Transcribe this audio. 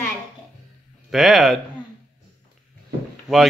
Bad. Bad? Why?